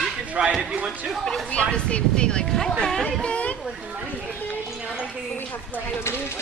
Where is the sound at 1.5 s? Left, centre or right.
Left.